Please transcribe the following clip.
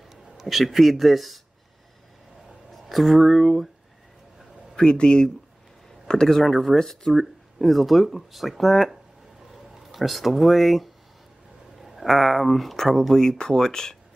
Actually feed this through, feed the part that goes around your wrist through the loop, just like that. Rest of the way. Probably pull it.